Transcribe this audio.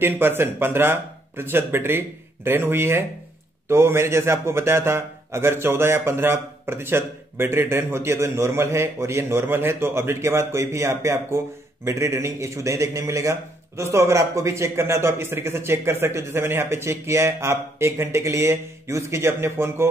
15% battery drain हुई है। तो मैंने जैसे आपको बताया था, अगर 14 या 15% बैटरी ड्रेन होती है तो ये नॉर्मल है, और ये नॉर्मल है तो अपडेट के बाद कोई भी यहाँ पे आपको battery draining issue नहीं देखने मिलेगा। दोस्तों अगर आपको भी चेक करना है तो आप इस तरीके से चेक कर सकते हो, जैसे मैंने यहाँ पे चेक किया है। आप 1 घंटे के लिए यूज कीजिए अपने फोन को।